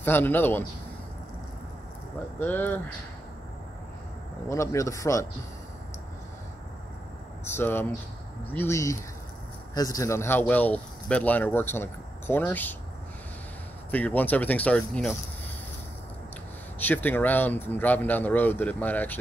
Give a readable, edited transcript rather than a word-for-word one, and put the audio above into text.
Found another one right there, and one up near the front. So I'm really hesitant on how well the bedliner works on the corners. Figured once everything started, you know, shifting around from driving down the road, that it might actually